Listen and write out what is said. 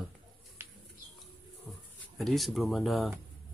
Jadi sebelum Anda